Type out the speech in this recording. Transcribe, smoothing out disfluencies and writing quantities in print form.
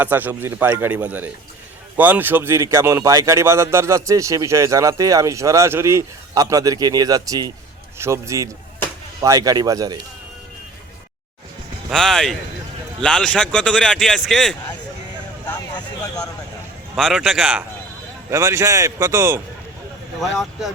কাঁচা সবজির পাইকারি বাজারে। কোন সবজির কেমন পাইকারি বাজার দর যাচ্ছে সে বিষয়ে জানাতে আমি সরাসরি আপনাদেরকে নিয়ে যাচ্ছি সবজির পাইকারি বাজারে। ভাই, লাল শাক কত করে আটি আজকে? 12 টাকা। ব্যাপারী সাহেব কত? ভাই 8টা।